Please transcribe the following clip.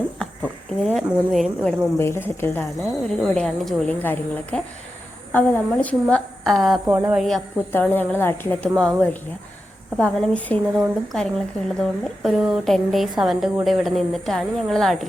അപ്പു. ഇവർ മൂന്ന് പേരും ഇവിടെ മുംബൈയിൽ സെറ്റിൽഡാണ്. ഇവിടെയാണ് ജോലിയും കാര്യങ്ങളൊക്കെ. അപ്പോൾ നമ്മൾ ചുമ്മാ പോണ വഴി അപ്പു ഇത്തവണ ഞങ്ങൾ നാട്ടിലെത്തുമ്പോൾ അവൻ വരില്ല. അപ്പോൾ അവനെ മിസ് ചെയ്യുന്നതുകൊണ്ടും കാര്യങ്ങളൊക്കെ ഉള്ളതുകൊണ്ട് ഒരു 10 ഡേയ്സ് അവന്റെ കൂടെ ഇവിടെ നിന്നിട്ടാണ് ഞങ്ങൾ നാട്ടിൽ.